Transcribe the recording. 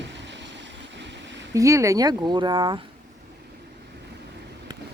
Jelenia Góra.